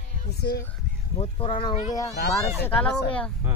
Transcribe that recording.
इसे बहुत पुराना हो गया, बारिश से काला हो गया।